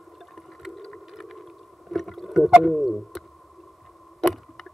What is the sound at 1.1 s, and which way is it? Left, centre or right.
Whale vocalization, centre.